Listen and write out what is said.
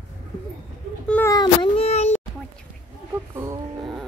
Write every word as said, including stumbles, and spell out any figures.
Мама, не Ку-ку.